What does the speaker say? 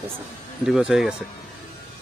Divorce হয়ে গেছে।